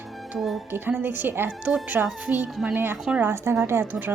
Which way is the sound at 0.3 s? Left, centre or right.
Centre.